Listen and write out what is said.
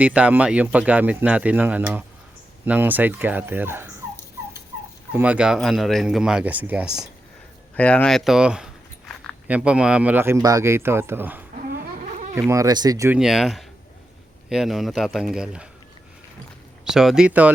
Tama yung paggamit natin ng side cutter. Gumagasgas. Kaya nga ito, yan po, mga malaking bagay ito. Yung mga residue niya, ayan o, natatanggal. So dito.